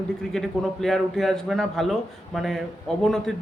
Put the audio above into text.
ক্রিকেটে কোনো প্লেয়ার উঠে আসবে না ভালো, মানে অবনতির।